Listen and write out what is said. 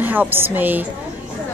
Helps me.